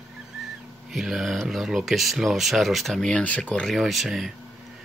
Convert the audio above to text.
Y lo que es los aros también se corrió y se.